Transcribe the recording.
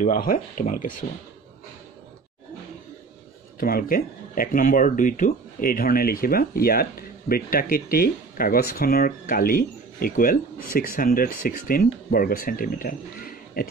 লোৱা হয়, তোমালোকে চোৱা। তোমালোকে 1 নম্বৰ 2টো এই ধৰণে লিখিবা। ইয়াত বৃত্তাকৃতি কাগজখনৰ কালি ইকুৱেল 616 বৰ্গ চেণ্টিমিটাৰ।